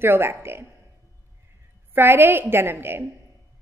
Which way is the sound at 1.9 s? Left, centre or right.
Right.